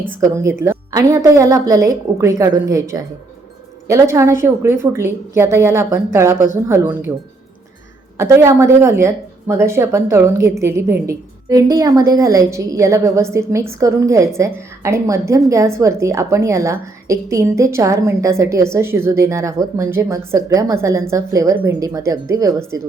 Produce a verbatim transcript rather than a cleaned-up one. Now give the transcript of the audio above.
Mix करून घेतलं आणि आता याला आपल्याला एक उकळी काढून घ्यायची आहे. याला छान अशी उकळी फुटली की आता याला आपण तळापासून हलवून घेऊ. आता यामध्ये घालूयात मगाशी आपण तळून घेतलेली भेंडी. भेंडी यामध्ये घालायची, याला व्यवस्थित मिक्स करून घ्यायचं आहे आणि मध्यम गॅसवरती आपण याला एक तीन ते चार मिनिटासाठी असं शिजू देणार आहोत. म्हणजे मग सगळ्या मसाल्यांचा फ्लेवर भेंडीमध्ये अगदी व्यवस्थित.